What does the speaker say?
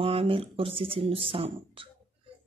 واعمل غرزة النص عمود.